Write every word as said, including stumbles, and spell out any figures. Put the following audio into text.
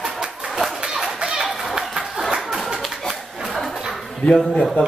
리허설이 없다.